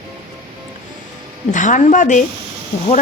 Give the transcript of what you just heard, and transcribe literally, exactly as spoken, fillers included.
ধানবাদে ঘোড়া।